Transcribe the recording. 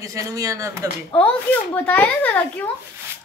किसी भी ना दबे। ओ क्यों, बताए ना जरा क्यों?